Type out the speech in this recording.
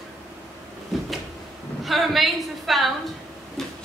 Her remains were found.